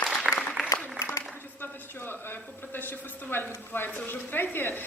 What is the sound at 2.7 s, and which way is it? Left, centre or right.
A woman's voice, left.